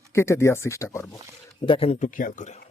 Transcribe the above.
কেটে দেওয়ার চেষ্টা করব। দেখেন একটু খেয়াল করে।